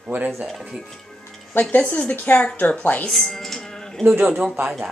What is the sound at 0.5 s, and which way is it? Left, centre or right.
Speech, centre.